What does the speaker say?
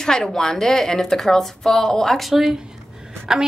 Try to wand it, and if the curls fall, well, actually, I mean,